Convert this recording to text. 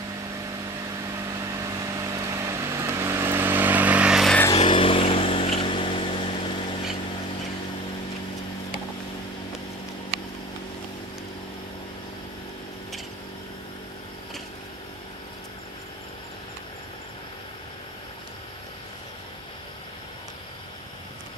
(no speech)